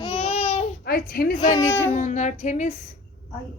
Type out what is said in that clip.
Ay temiz anneciğim onlar temiz. Ay.